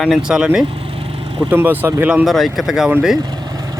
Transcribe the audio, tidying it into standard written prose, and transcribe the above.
రాణించాలని, కుటుంబ సభ్యులందరూ ఐక్యతగా ఉండి.